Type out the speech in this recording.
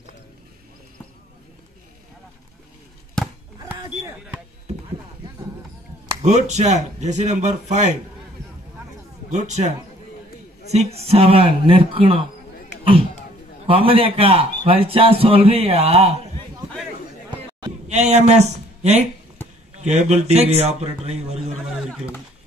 Good shot, jersey number 5. Good shot. 6-7 Nerkunam. Gomathi அக்கா வலிச்சா சொல்றியா? AMS 8. Cable TV ஆபரேட்டரை வருகிற வரவேற்கிறோம்.